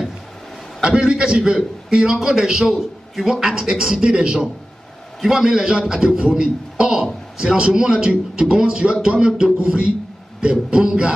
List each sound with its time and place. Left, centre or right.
0.8 s a man's voice: centre